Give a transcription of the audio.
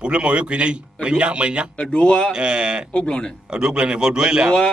Problème wo koe ne yi. Menya. Eɖewoa wogblɔnɛ. Eɖewo gblɔnɛ vɔ ɖewo lea.